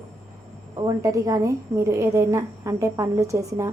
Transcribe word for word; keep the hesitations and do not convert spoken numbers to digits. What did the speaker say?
ఒంటరిగానే మీరు ఏదైనా అంటే పనులు చేసినా.